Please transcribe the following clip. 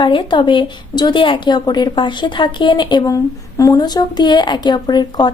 পারে, তবে যদি একে অপরের পাশে থাকেন এবং মনোযোগ দিয়ে একে অপরের কথা।